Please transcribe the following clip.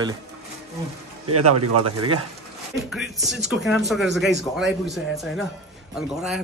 अहिले यतापट्टि गर्दाखेरि क्या। क्रिसको काम सकेर चाहिँ गाइस घर आइपुगिसकेको छ होइन। अनि घर आएर।